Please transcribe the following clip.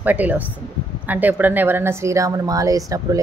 But ఇలా వస్తుంది. అంటే ఎప్పుడన్నా ఎవరన్నా శ్రీరాముని మాల వేసినప్పుడు.